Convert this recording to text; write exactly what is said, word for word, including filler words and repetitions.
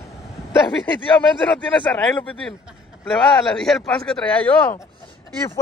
Definitivamente no tienes arreglo, Pitín. Plebada, le dije el pan que traía yo. Y fue.